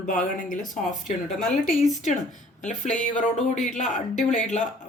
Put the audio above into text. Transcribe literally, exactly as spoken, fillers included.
ഭാഗമാണെങ്കിൽ soft ആണ് കേട്ടോ. നല്ല ടേസ്റ്റാണ്, നല്ല ഫ്ലേവറോട് കൂടിയിട്ടുള്ള അടിപൊളിയായിട്ടുള്ള.